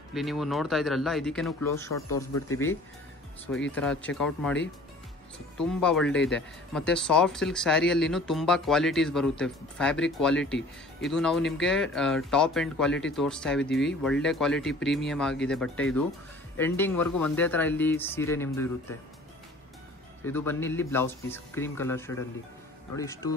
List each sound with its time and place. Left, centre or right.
0.1 s speech: centre
1.9 s speech: left
3.7 s speech: centre
5.6 s speech: centre
20.2 s speech: centre